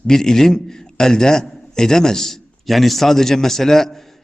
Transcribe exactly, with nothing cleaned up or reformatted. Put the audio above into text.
Bir ilim elde edemez. Yani sadece mesele